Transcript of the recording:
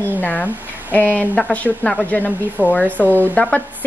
Kanina. And nakashoot na ako dyan ng before. So, dapat